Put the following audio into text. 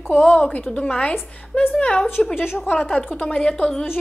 Coco e tudo mais, mas não é o tipo de achocolatado que eu tomaria todos os